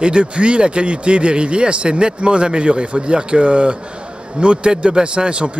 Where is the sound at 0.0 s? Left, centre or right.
Right.